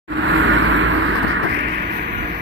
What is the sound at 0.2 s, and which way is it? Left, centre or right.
Vehicle, right.